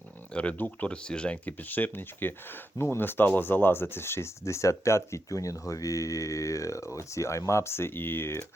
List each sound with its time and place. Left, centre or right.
0.3 s speech: centre